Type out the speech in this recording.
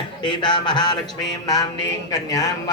సీతామహాలక్ష్మీం నామ్నీం కన్యాం.